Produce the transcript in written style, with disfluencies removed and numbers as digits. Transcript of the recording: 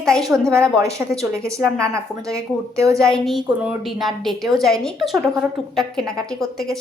তাই সন্ধেবেলা বরের সাথে চলে গেছিলাম। না না, কোনো জায়গায় ঘুরতেও যাইনি, কোনো ডিনার ডেটেও যাইনি, একটু ছোটোখাটো টুকটাক কেনাকাটি করতে গেছিলাম।